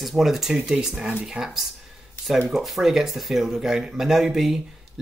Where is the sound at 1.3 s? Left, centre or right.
Centre.